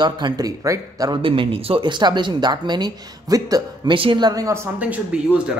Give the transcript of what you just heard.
Country, right? There will be many. So establishing that many with machine learning or something should be used.